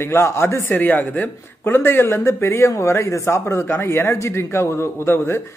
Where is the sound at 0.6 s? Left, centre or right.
Left.